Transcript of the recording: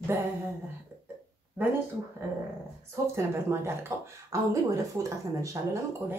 በንጹህ ሶፍት ነበር ማዳርቀው። አሁን ግን ወደ ፎጣ ተመልሻለሁ። ለምን ቆዳ